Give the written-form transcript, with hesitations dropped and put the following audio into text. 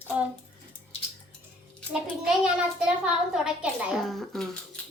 അല്ല, പിന്നെ ഞാൻ അത്ര ഭാഗം തുടക്കണ്ടായോ? ആ.